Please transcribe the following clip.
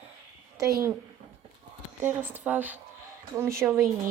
Tej teraz twarz misiowej.